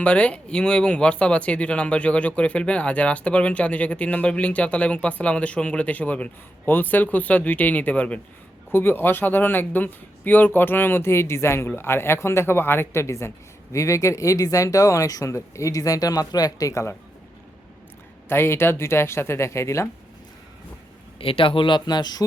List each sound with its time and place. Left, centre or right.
0.0 s speech: centre; by 16.9 s left
18.3 s speech: left
21.4 s speech: left